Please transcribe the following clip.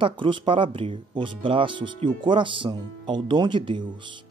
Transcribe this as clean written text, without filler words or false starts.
Cruz para abrir os braços e o coração ao dom de Deus.